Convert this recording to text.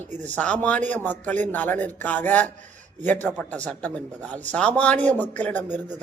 இது சாமானிய மக்களின் நலனிற்காக இயற்றப்பட்ட சட்டம் என்பதால் சாமானிய மக்களிடம் இருந்து.